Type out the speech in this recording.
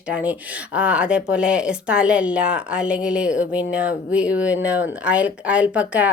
ഇഷ്ടമാണ്. അതേപോലെ സ്ഥലമില്ല, അല്ലെങ്കിൽ പിന്നെ പിന്നെ അയൽപ്പക്ക.